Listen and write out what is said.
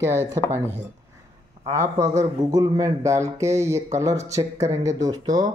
के आए थे पानी है। आप अगर गूगल में डाल के ये कलर चेक करेंगे दोस्तों।